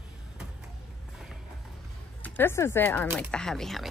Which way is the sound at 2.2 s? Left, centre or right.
Centre.